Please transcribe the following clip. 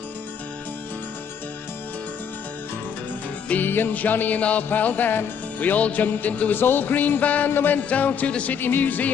Me and Johnny and our pal Dan, we all jumped into his old green van and went down to the City Museum.